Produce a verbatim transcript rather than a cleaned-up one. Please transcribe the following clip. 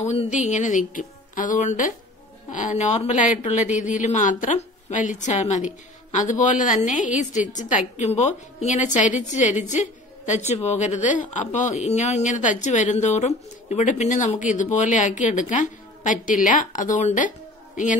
ഉന്തി ഇങ്ങനെ നിൽക്കും. അതുകൊണ്ട് നോർമലായിട്ടുള്ള രീതിയിൽ മാത്രം വലിച്ചാൽ മതി. അതുപോലെ തന്നെ ഈ സ്റ്റിച്ച് തയ്ക്കുമ്പോൾ ഇങ്ങനെ ചരിച്ച് ചരിച്ച് തച്ചു പോകരുത്. അപ്പോൾ ഇങ്ങനെ ഇങ്ങനെ തച്ച് വരുംതോറും ഇവിടെ പിന്നെ നമുക്ക് ഇതുപോലെ ആക്കി എടുക്കാൻ പറ്റില്ല. അതുകൊണ്ട് ഇങ്ങനെ.